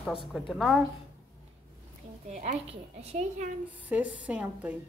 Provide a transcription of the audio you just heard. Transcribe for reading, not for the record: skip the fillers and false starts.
Tá 59? Aqui, achei já. 60.